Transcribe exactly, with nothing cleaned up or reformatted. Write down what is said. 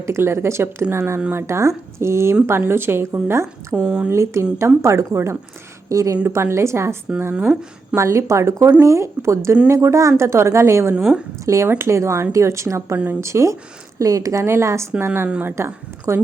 పర్టికులర్గా చెప్తున్నాను అనమాట. ఏం పనులు చేయకుండా ఓన్లీ తింటాం, పడుకోవడం, ఈ రెండు పనులే చేస్తున్నాను. మళ్ళీ పడుకొని పొద్దున్నే కూడా అంత త్వరగా లేవను, లేవట్లేదు. ఆంటీ వచ్చినప్పటి నుంచి లేట్గానే లేస్తున్నాను అనమాట. కొంచెం.